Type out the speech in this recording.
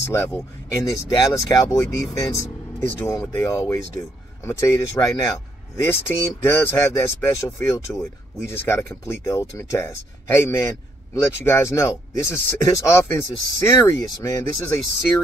Level. And this Dallas Cowboy defense is doing what they always do. I'm going to tell you this right now. This team does have that special feel to it. We just got to complete the ultimate task. Hey, man, let you guys know, this offense is serious, man. This is a serious.